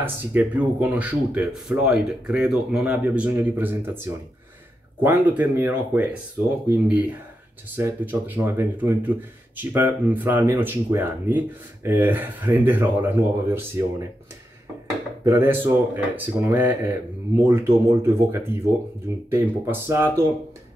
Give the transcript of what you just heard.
Classiche più conosciute, Floyd, credo non abbia bisogno di presentazioni. Quando terminerò questo, quindi 17, 18, 19, 20, 21, 22, fra almeno 5 anni, prenderò la nuova versione. Per adesso, secondo me, è molto molto evocativo di un tempo passato.